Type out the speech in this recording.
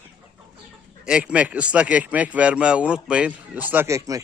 Ekmek, ıslak ekmek vermeyi unutmayın. Islak ekmek.